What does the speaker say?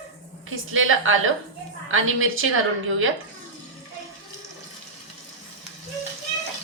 खिसलेलं आलं आणि मिरची घालून घेऊयात.